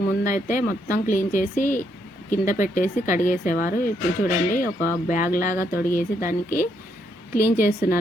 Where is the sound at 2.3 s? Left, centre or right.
Left.